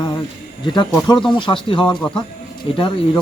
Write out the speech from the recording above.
যেটা কঠোরতম শাস্তি হওয়ার কথা, এটার।